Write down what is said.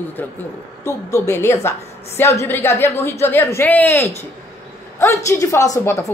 Tudo tranquilo? Tudo beleza? Céu de Brigadeiro no Rio de Janeiro, gente! Antes de falar sobre o Botafogo,